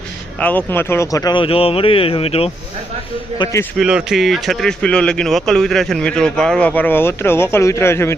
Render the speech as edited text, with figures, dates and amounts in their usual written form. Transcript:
આવકમાં થોડો ઘટાડો જોવા મળી રહ્યો છે મિત્રો. 25 પિલોરથી 36 પિલોર લગીને વકલ ઉતર્યા છે મિત્રો. પારવા પારવા વકલ ઉતર્યા છે.